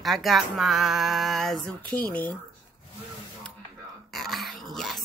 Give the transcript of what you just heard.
I got my zucchini. Yes.